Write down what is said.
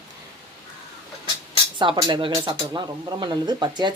சாப்பாட்டில் வகையில் சாப்பிட்றலாம், ரொம்ப ரொம்ப நல்லது. பச்சையாக.